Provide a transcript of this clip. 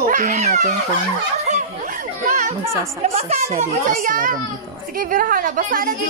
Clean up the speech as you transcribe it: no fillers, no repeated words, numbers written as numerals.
Tingnan natin kung magsasakses siya dito sa larong ito. Sige, Birhana, basta na.